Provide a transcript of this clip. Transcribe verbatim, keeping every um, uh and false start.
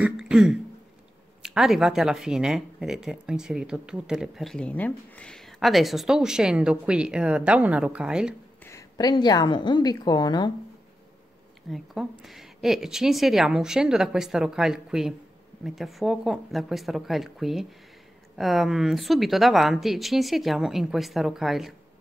Arrivati alla fine, vedete, ho inserito tutte le perline. Adesso sto uscendo qui eh, da una rocaille, prendiamo un bicono, ecco, e ci inseriamo uscendo da questa rocaille qui, metti a fuoco, da questa rocaille qui, um, subito davanti ci inseriamo in questa rocaille.